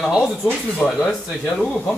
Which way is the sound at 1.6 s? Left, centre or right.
Centre.